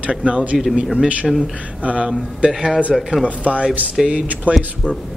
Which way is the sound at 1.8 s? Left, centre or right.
Right.